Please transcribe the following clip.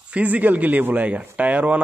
Physical के लिए बुलाएगा। Tyre 1।